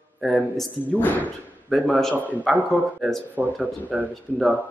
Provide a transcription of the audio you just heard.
Ist die Jugend-Weltmeisterschaft in Bangkok. Wer es verfolgt hat, ich bin da.